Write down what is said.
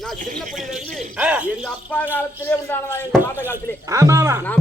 நான் சின்ன பிள்ளையில இருந்து எங்க அப்பா காலத்திலே உண்டானதா, எங்க பாட்ட காலத்திலே. ஆமா. நான்.